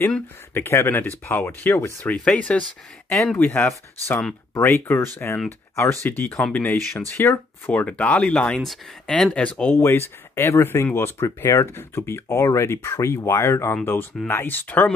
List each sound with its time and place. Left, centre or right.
0.6 s speech: left
2.0 s speech: centre
3.1 s speech: centre
3.3 s speech: left
7.7 s speech: left
8.5 s speech: centre
9.1 s speech: centre
9.8 s speech: left